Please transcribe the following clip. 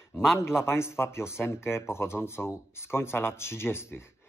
Mam dla Państwa piosenkę pochodzącą z końca lat 30.